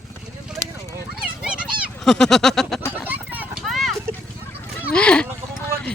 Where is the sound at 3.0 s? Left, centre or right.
Right.